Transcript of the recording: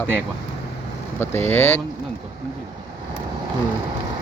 แตกว่ะ บ่แตก มันนั่นตัวมันยืด อืม